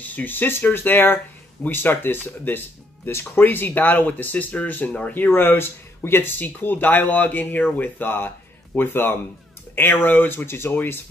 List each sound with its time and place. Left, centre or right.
0.0 s speech: left